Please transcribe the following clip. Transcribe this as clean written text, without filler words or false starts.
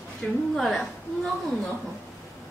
真饿了，饿哼饿哼。